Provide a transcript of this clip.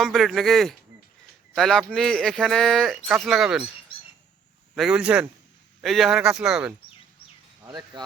Complete নাকি? তাহলে আপনি এখানে কাজ লাগাবেন নাকি বলছেন? এই যে এখানে কাজ লাগাবেন। আরে।